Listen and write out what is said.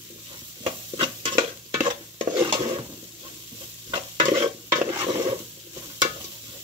(no speech)